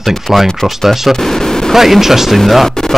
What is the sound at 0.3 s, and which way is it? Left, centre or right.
Speech, centre.